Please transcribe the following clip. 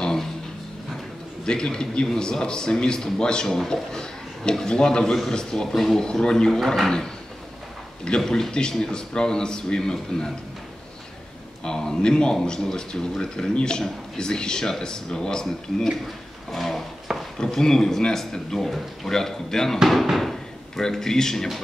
Декілька днів назад все місто бачило, як влада використала правоохоронні органи для політичної розправи над своїми опонентами. Не мав можливості говорити раніше і захищати себе, власне, тому пропоную внести до порядку денного проект рішення.